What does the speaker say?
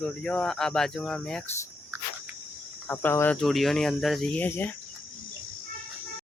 ઝુડિયો આ બાજુમાં મેક્સ. આપણે હવે ઝુડિયોની અંદર જઈએ છીએ.